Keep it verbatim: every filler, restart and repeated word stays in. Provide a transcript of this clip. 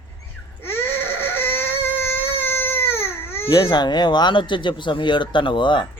ఏం స్వామి వాన వచ్చే చెప్పు స్వామి, ఏడుతున్నావు?